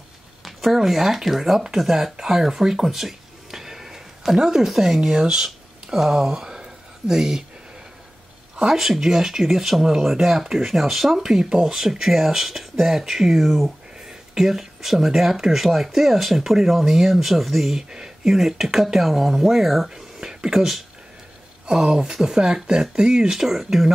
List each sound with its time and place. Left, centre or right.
0.4 s speech: centre
8.5 s speech: centre
17.8 s speech: centre
19.9 s speech: centre
21.6 s speech: centre